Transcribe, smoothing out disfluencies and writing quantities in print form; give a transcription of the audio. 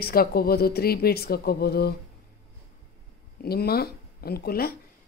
ಹಾಕ್ಕೋಬೋದು, 3 ಬೀಡ್ಸ್ಗೆ ಹಾಕ್ಕೋಬೋದು, ನಿಮ್ಮ ಅನುಕೂಲ.